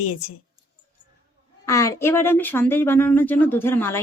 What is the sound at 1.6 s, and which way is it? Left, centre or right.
Speech, centre.